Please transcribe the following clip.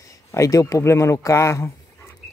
Aí deu problema no carro.